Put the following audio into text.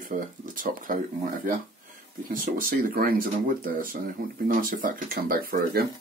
For the top coat and whatever. But you can sort of see the grains in the wood there, so it would be nice if that could come back through again.